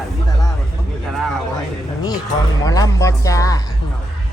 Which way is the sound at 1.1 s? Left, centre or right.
Centre.